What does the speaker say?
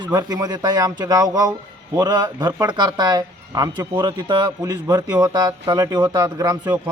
भरतीमध्ये ताई आमचे गावगाव पोरं धडपड करताय. आमचे पोरं तिथं पोलीस भरती होतात, तलाठी होतात, ग्रामसेवक.